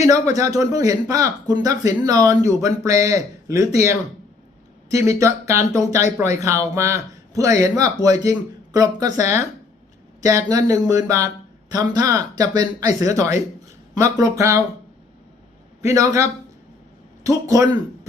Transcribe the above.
พี่น้องประชาชนเพิ่งเห็นภาพคุณทักษิณนอนอยู่บนเปลหรือเตียง ที่มีการจงใจปล่อยข่าวออกมา เพื่อให้เห็นว่าป่วยจริง กลบกระแส แจกเงิน 10,000 บาททำท่าจะเป็นไอเสือถอย มากลบข่าว พี่น้องครับ ทุกคน